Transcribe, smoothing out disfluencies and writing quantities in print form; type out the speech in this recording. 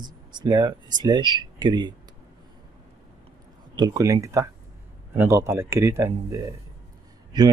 /create. هحط لكم ال link تحت. هنضغط على create and join.